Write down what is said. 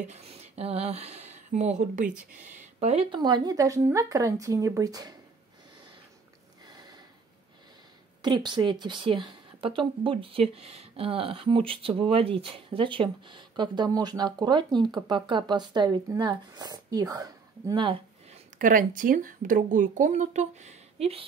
Могут быть. Поэтому они должны на карантине быть. Трипсы эти все. Потом будете мучиться выводить. Зачем? Когда можно аккуратненько пока поставить на их на карантин в другую комнату. И все.